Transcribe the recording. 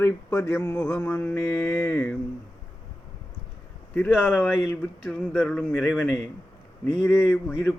எம்முகமன்னே. திரு ஆலவாயில் விற்றிருந்தருளும் இறைவனே, நீரே உயிருக்கு.